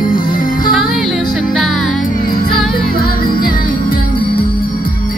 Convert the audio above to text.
ขอให้ลืมฉันได้ ถ้าคิดว่ามันง่าย